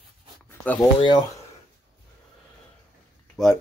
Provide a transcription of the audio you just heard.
of Oreo. But